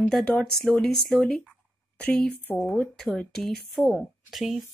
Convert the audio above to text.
The dot slowly, slowly. 3, 4, 34. 3,